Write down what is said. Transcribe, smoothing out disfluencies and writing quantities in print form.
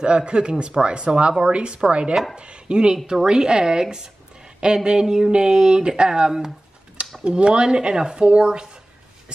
cooking spray. So I've already sprayed it. You need 3 eggs, and then you need 1 1/4